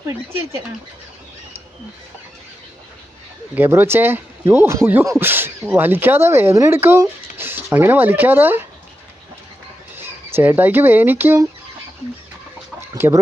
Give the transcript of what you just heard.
പിടിച്ചിരിച്ച. ഗബ്രുച്ചേ, യോ യോ, വലിക്കാതെ വേദന എടുക്കും. അങ്ങനെ വലിക്കാതെ ചേട്ടായിക്ക് വേനിക്കും. ഗബ്രു.